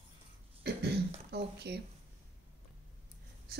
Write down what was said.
Okay.